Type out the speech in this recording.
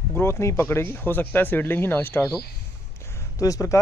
Growth नहीं पकड़ेगी, हो सकता है सीडलिंग ही ना स्टार्ट हो। तो इस प्रकार।